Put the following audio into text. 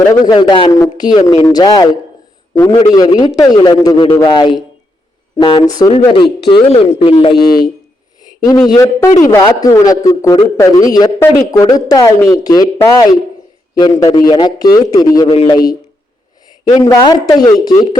உறவுகள்தான் முக்கியம் என்றால் உன்னுடைய வீட்டை இழந்து விடுவாய். நான் சொல்வதை கேள் என் பிள்ளையே. இனி எப்படி வாக்கு உனக்கு கொடுப்பது, எப்படி கொடுத்தால் நீ கேட்பாய் என்பது எனக்கே தெரியவில்லை. என் வார்த்தையை கேட்க.